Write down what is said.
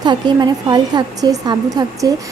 থাকে, মানে ফল থাকছে, সাবু থাকছে।